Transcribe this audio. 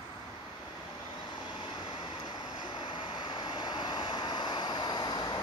(no speech)